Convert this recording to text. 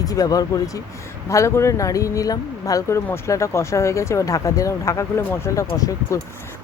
ব্যবহার করেছি। ভালো করে নাড়িয়ে নিলাম, ভালো করে মশলাটা কষা হয়ে গেছে। এবার ঢাকা দিলাম। ঢাকা খুলে মশলাটা কষা।